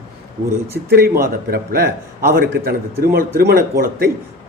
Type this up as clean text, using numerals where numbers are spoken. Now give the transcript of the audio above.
ஒரு சித்திரை மாத பிறப்புல அவருக்கு தனது திருமண கோலத்தை